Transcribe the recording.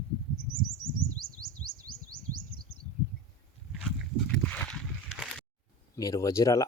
మీరు వజ్రాల.